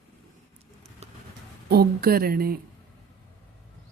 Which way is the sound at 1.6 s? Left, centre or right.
Right.